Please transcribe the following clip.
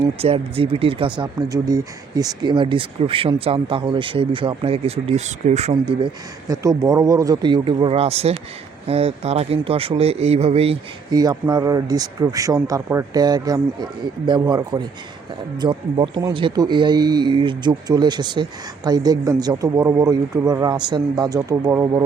Chat জিপিটির কাছে আপনি যদি ডিসক্রিপশন চান, তাহলে সেই বিষয়ে আপনাকে কিছু ডিসক্রিপশন দিবে। এত বড় বড় যত ইউটিউবাররা আছে, তারা কিন্তু আসলে এইভাবেই আপনার ডিসক্রিপশন, তারপরে ট্যাগ ব্যবহার করে। বর্তমান যেহেতু এআই যুগ চলে এসেছে, তাই দেখবেন যত বড় বড় ইউটিউবাররা আছেন বা যত বড় বড়।